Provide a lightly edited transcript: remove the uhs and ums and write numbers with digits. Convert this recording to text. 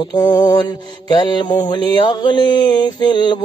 البطون كالمهل يغلي في.